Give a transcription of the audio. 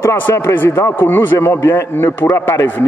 Ancien président que nous aimons bien ne pourra pas revenir.